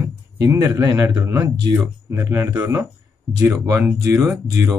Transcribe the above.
இந்த இடத்துல என்ன எடுத்துட்டு வரணும்? 0. இந்த இடத்துல என்ன எடுத்துட்டு வரணும்? 0 1 0 0.